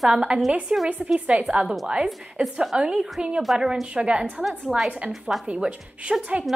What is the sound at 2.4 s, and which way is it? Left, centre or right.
A woman's voice, centre.